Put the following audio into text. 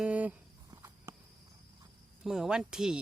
มื้อวันที่